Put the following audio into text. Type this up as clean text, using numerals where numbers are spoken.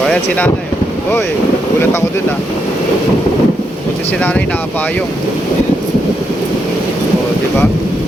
Ayan si nanay. Oy, gulat ako dun ah. Buti si nanay nakapayong. Oh, di ba?